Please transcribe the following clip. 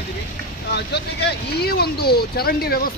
ಜೊತೆಗೆ ಈ ಒಂದು ಚರಂಡಿ ವ್ಯವಸ್ಥೆ.